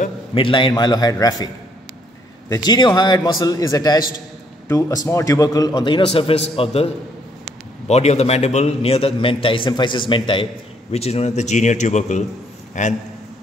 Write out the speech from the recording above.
Midline mylohyoid raphe. The geniohyoid muscle is attached to a small tubercle on the inner surface of the body of the mandible near the menti, symphysis menti, which is known as the genial tubercle, and